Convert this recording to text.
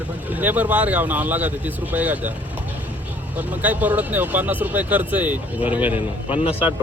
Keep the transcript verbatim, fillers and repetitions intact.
Labour बाहेर गाव नाव लागत तीस रुपये घ्या, पण मग काही परवडत नाही हो, पन्नास रुपये खर्च आहे. बरोबर आहे ना, पन्नास साठ.